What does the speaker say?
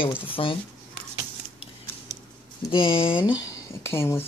With a friend. Then it came with